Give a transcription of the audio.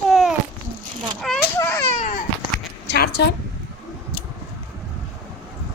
ছাড় ছাড়।